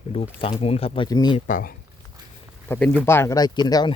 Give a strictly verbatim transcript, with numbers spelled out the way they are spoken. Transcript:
ไปดูฝั่งนู้นครับว่าจะมีหรือเปล่า ถ้าเป็นอยู่บ้านก็ได้กินแล้วนะ